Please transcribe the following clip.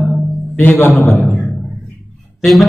पे गर्नु पर्यो। त्यही पनि।